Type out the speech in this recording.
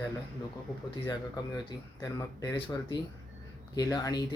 झालं, लोकं खूप होती, जागा कमी होती, तर मग टेरेसवरती केलं आणि इथे.